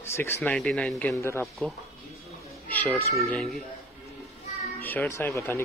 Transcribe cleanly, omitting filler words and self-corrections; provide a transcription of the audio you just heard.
699 के अंदर आपको शर्ट्स मिल जाएंगी। शर्ट्स आए पता नहीं।